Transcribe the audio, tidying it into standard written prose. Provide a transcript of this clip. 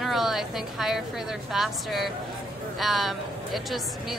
I think higher, further, faster. It just means